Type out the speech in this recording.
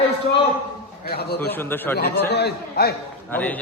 খুব সুন্দর শট দিচ্ছে। আর এই।